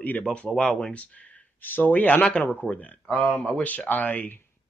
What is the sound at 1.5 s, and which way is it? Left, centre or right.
Speech, left.